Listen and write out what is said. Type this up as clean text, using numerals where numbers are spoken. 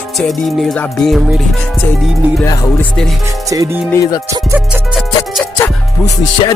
Tell these niggas I been ready. Tell these niggas I hold it steady. Tell these niggas I cha cha cha cha cha cha cha. Bruce Lee Shadow.